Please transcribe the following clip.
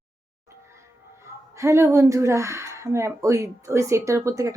Hello বন্ধুরা, আমি ওই সেটটার উপর থেকে।